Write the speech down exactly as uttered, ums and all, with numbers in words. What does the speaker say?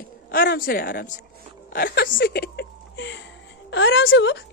आराम से रे, आराम से, आराम से, आराम से वो।